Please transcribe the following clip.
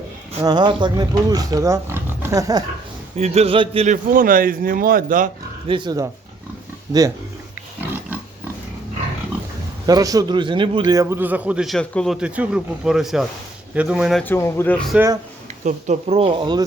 Ага, так не вийде, да? І держать телефон, і знімати, да? Іди сюди. Де? Хорошо, друзі, не буду, я буду заходити зараз колоти цю групу поросят. Я думаю, на цьому буде все. Тобто про.